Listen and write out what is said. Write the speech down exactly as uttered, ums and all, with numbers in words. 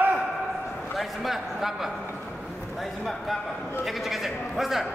Дайынсың ба? Капа. Дайынсың ба? Капа. Екінші кезек. Баста.